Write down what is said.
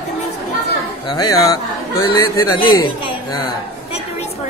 Hei a, toilet the ta ni. Factories khou